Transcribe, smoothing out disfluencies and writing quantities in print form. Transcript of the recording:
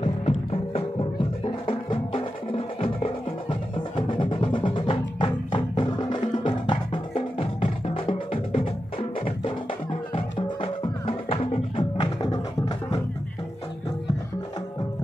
(no speech)